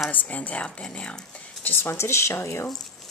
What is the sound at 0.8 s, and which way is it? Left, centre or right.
Speech, left.